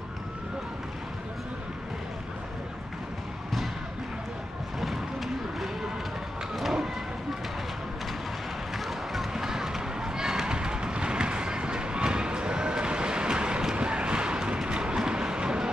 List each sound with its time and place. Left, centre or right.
4.7 s run: centre
6.5 s vehicle: centre
8.7 s run: centre; by 15.7 s right